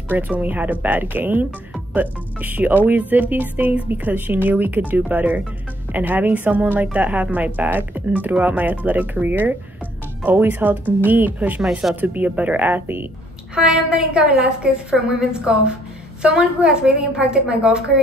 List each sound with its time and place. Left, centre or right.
0.4 s speech: right
13.6 s a woman's voice: centre